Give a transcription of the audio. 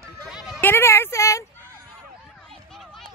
Get it, Harrison.